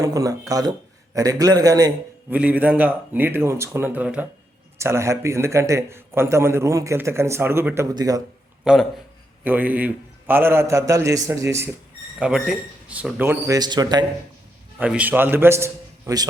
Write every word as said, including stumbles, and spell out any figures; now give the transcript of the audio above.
అనుకున్నా కాదు, రెగ్యులర్గానే వీళ్ళు ఈ విధంగా నీట్గా ఉంచుకున్నటారట. చాలా హ్యాపీ. ఎందుకంటే కొంతమంది రూమ్కి వెళ్తే కనీసం అడుగు పెట్టబుద్ధి కాదు, అవునా? ఇగో ఈ పాలరాతి అద్దాలు చేసినట్టు చేసారు. కాబట్టి so don't waste your time. I wish all the best. Wish.